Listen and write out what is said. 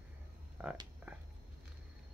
Đấy.